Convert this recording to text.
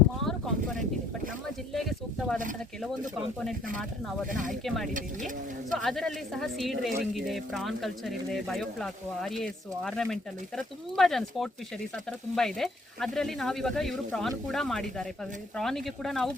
ಸುಮಾರು ಕಾಂಪೋನೆಂಟ್ ಇದೆ. ಬಟ್ ನಮ್ಮ ಜಿಲ್ಲೆಗೆ ಸೂಕ್ತವಾದಂತಹ ಕೆಲವೊಂದು ಕಾಂಪೋನೆಂಟ್ನ ಮಾತ್ರ ನಾವು ಅದನ್ನು ಆಯ್ಕೆ ಮಾಡಿದ್ದೀವಿ. ಸೊ ಅದರಲ್ಲಿ ಸಹ ಸೀಡ್ ರೇರಿಂಗ್ ಇದೆ, ಪ್ರಾನ್ ಕಲ್ಚರ್ ಇದೆ, ಬಯೋಫ್ಲಾಕು, RAS, ornamental, ಈ ಥರ ತುಂಬ ಜನ ಸ್ಪೋರ್ಟ್ ಫಿಶರೀಸ್, ಆ ಥರ ತುಂಬ ಇದೆ. ಅದರಲ್ಲಿ ನಾವಿವಾಗ ಇವರು ಪ್ರಾನ್ ಕೂಡ ಮಾಡಿದ್ದಾರೆ. ಪ್ರಾನಿಗೆ ಕೂಡ ನಾವು.